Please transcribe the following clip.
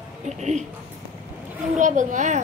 100 ரூபா போதுமா?